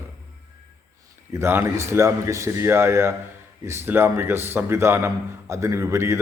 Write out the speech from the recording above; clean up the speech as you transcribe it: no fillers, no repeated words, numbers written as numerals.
ഇതാണ് ഇസ്ലാമിക ശരിയായ ഇസ്ലാമിക സംവിധാനം. അതിന് വിപരീത.